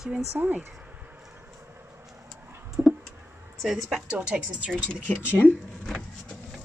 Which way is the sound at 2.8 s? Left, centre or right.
Right.